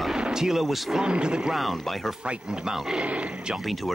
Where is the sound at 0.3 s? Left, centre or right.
Centre.